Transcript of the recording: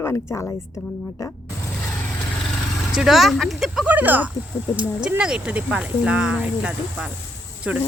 వానికి చాలా ఇష్టం అనమాట. చూడు, అట్లా తిప్పకూడదు. తిప్పుతున్నాడు. చిన్నగా ఇట్లా తిప్పాలి, ఇట్లా ఇట్లా తిప్పాలి చూడు.